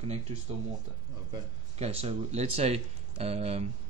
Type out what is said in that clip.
Connect to stormwater. Okay. Okay, so let's say.